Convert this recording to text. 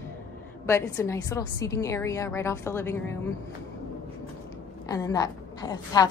But it's a nice little seating area right off the living room. And then that path.